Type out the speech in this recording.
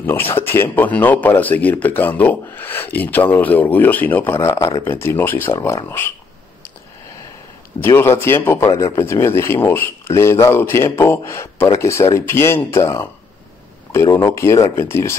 Nos da tiempo no para seguir pecando, hinchándonos de orgullo, sino para arrepentirnos y salvarnos. Dios da tiempo para el arrepentimiento. Dijimos, le he dado tiempo para que se arrepienta, pero no quiere arrepentirse.